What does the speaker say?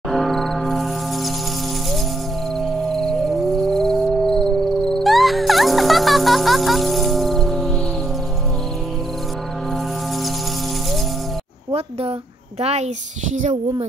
What the? Guys, she's a woman.